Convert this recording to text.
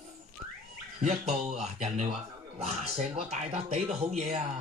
一到啊，人哋話哇，成個大笪地都好嘢啊！